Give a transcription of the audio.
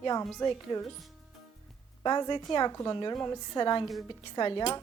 Yağımızı ekliyoruz. Ben zeytinyağı kullanıyorum ama siz herhangi bir bitkisel yağ